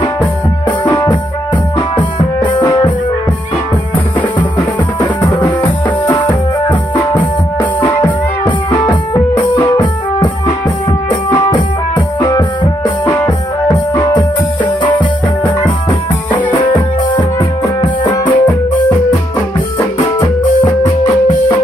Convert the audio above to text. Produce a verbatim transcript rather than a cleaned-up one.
(no speech)